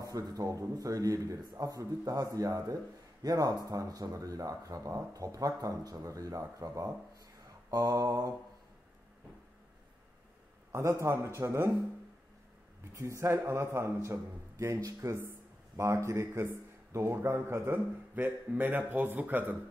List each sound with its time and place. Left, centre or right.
0.0 s speech: right
10.7 s a man's voice: right
12.9 s a man's voice: right